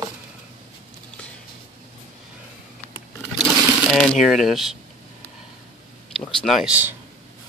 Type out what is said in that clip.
And here it is. Looks nice.